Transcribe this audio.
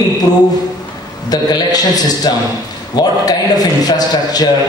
Improve the collection system, what kind of infrastructure